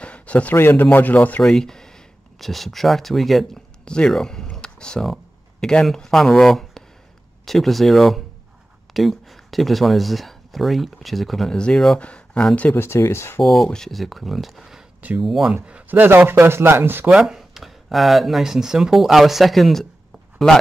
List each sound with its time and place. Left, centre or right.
0.0 s a sound: centre
0.6 s speech: left
1.4 s speech: centre
3.8 s speech: centre
12.0 s speech: centre
12.7 s speech: left
13.4 s speech: centre
15.9 s speech: right
17.1 s speech: centre